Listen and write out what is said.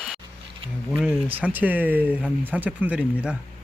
오늘 산채한 산채품들입니다.